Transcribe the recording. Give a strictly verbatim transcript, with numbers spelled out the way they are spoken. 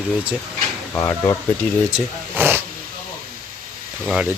রয়েছে R dot পেটি রয়েছে। আর।